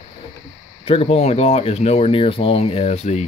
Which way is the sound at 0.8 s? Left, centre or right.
Left.